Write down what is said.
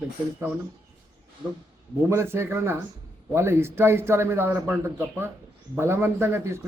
హెచ్చరిస్తా ఉన్నాం. ఇప్పుడు భూముల సేకరణ వాళ్ళ ఇష్టాయిష్టాల మీద ఆధారపడి ఉంటుంది తప్ప బలవంతంగా తీసుకునే.